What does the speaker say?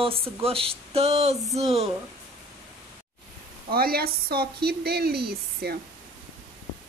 Gostoso! Olha só que delícia!